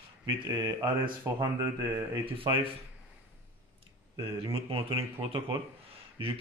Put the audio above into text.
With RS485 remote monitoring protocol, you